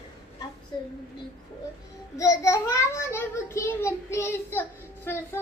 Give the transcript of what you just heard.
Absolutely cool. The hammer never came and played so.